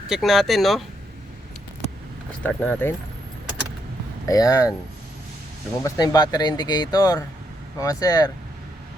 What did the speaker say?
Check natin, no? Start natin. Ayan. Lumabas na yung battery indicator, mga sir.